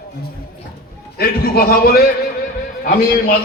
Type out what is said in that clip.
এইটুকু কথা বলে আমি।